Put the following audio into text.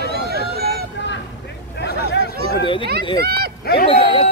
اجمد يا اياد، اجمد يا اياد، اجمد يا اياد.